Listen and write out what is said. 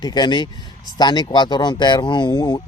ठिकाणी स्थानिक वातावरण तयार होऊन.